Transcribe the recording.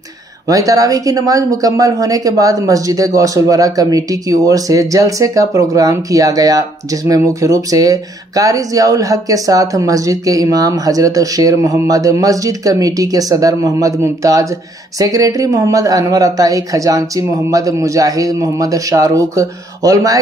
वहीं तरावीह की नमाज मुकम्मल होने के बाद मस्जिद गौसुलवरा कमेटी की ओर से जलसे का प्रोग्राम किया गया, जिसमें मुख्य रूप से कारी ज़ियाउल हक के साथ मस्जिद के इमाम हजरत शेर मोहम्मद, मस्जिद कमेटी के सदर मोहम्मद मुमताज़, सेक्रेटरी मोहम्मद अनवर अताई, खजांची मोहम्मद मुजाहिद, मोहम्मद शाहरुख, उलमाए।